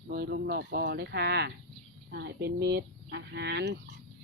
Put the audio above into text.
โรยลงรอบบ่อเลยค่ะ ให้เป็นเม็ดอาหาร